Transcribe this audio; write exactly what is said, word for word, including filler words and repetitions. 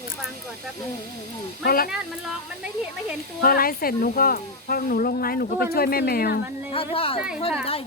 ฟังก่อนแป๊บนึง มันไอ้นั่นมันลองมันไม่เห็นไม่เห็นตัว พอไลฟ์เสร็จหนูก็พอหนูลงไลฟ์หนูก็ไปช่วยแม่แมว ถ้าถ้า ใช่ค่ะ ค่อยได้